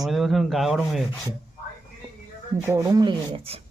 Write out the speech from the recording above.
আমাদের গা গরম হয়ে যাচ্ছে। গরম লেগে গেছে।